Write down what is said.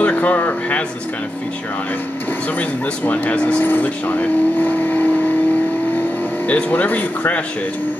Other car has this kind of feature on it. For some reason this one has this glitch on it. It's whenever you crash it,